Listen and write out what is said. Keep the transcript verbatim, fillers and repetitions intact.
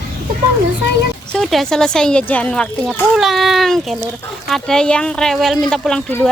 Itu panggil saya. Sudah selesai jajan, waktunya pulang. Kelur. Ada yang rewel minta pulang duluan.